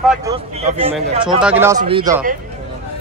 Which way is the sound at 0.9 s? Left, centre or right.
Centre.